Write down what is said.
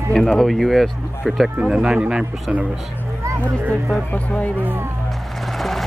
In the whole U.S. protecting the 99% of us. What is their purpose? Why they?